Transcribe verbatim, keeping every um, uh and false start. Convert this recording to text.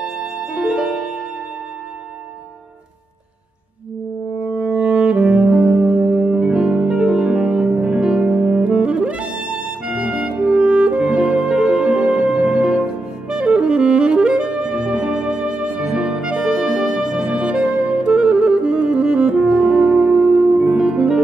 (no speech)